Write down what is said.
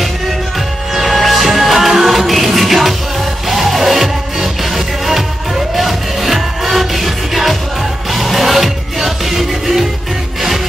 (no speech)